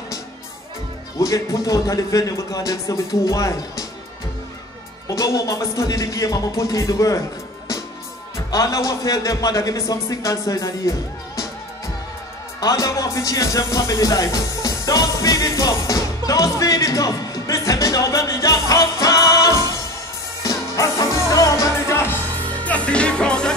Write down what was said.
We get put out of the venue because them say we too wild. But go home and I study the game and I put in the work. All I want to help them mother, give me some signal sign of the year. All I want to change them family life. Don't speed it up. Don't speed it up. Me say me know where me ya come from. I say me know where me ya. You see the crowd.